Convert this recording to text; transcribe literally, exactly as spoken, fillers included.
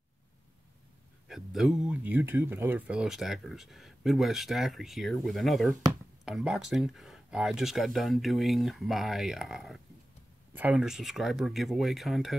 Hello, YouTube and other fellow stackers. Midwest Stacker here with another unboxing. I just got done doing my uh, five hundred subscriber giveaway contest.